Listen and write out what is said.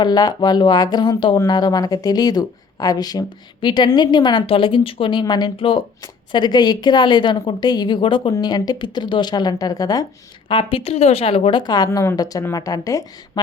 వల్ల వాళ్ళు ఆగ్రహంతో ఉన్నారో మనకు తెలియదు ఆ విషయం. వీటన్నిటిని మనం తొలగించుకొని మన ఇంట్లో సరిగ్గా ఎక్కి రాలేదు అనుకుంటే ఇవి కూడా కొన్ని అంటే పితృదోషాలు అంటారు కదా, ఆ పితృదోషాలు కూడా కారణం ఉండొచ్చు అనమాట. అంటే.